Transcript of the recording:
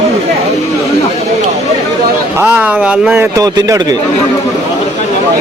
ആ അന്ന് തോത്തിന്റെ അടുക്ക്.